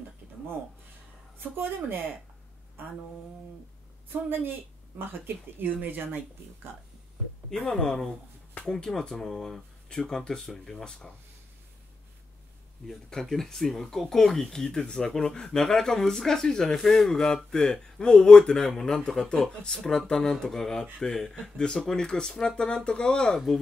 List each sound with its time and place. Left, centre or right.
1.4 s speech: right
4.1 s speech: right
7.4 s speech: centre
13.1 s speech: centre